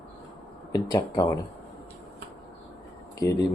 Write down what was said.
เป็นจักรเก่านะ เก๋ดี